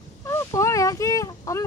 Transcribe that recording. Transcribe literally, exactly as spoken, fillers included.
어, 봄 여기 엄마.